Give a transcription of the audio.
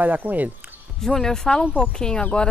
Com ele. Júnior, fala um pouquinho agora.